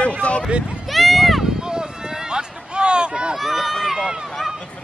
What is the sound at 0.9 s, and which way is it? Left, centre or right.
Run, centre.